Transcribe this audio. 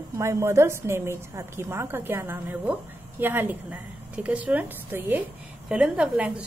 My mother's name is, आपकी माँ का क्या नाम है वो यहाँ लिखना है। ठीक है स्टूडेंट्स, तो ये fill in the blanks.